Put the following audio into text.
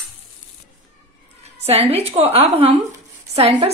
Sandwich को अब हम सेंटर।